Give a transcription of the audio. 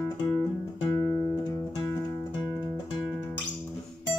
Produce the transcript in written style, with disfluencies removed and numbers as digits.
(no speech)